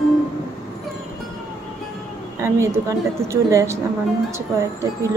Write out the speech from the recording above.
আমি এই দোকানটাতে চলে আসলাম। আমি হচ্ছে কয়েকটা পিলো।